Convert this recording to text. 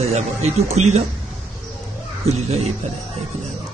যাব। এইটো খুলি লওক, খুলি লৈ এইফালে।